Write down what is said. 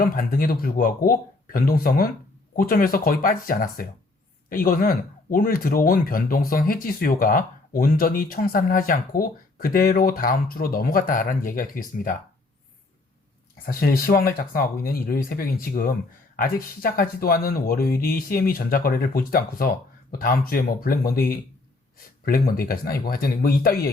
반등에도 불구하고 변동성은 고점에서 거의 빠지지 않았어요. 그러니까 이거는 오늘 들어온 변동성 해지 수요가 온전히 청산을 하지 않고 그대로 다음 주로 넘어갔다라는 얘기가 되겠습니다. 사실 시황을 작성하고 있는 일요일 새벽인 지금 아직 시작하지도 않은 월요일이 CME 전자거래를 보지도 않고서 뭐 다음 주에 뭐 블랙 먼데이까지는 아니고 하여튼 뭐 이따위.